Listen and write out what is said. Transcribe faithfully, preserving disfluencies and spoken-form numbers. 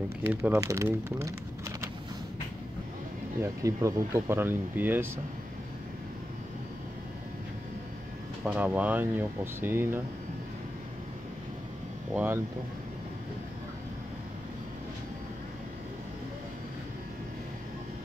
Quito la película. Y aquí productos para limpieza, para baño, cocina, cuarto.